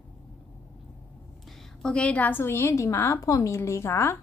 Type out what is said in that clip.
Okay ဒါဆိုရင်ဒီမှာဖော့မီလေးက